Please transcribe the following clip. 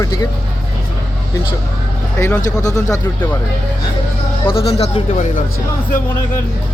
Ticket 300। এই লঞ্চে কতজন যাত্রী উঠতে পারে? কতজন যাত্রী উঠতে পারে এই লঞ্চে? মনে করেন।